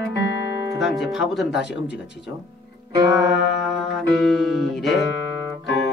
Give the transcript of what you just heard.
그 다음 이제 파부터는 다시 엄지가 치죠. 파, 미, 레, 도.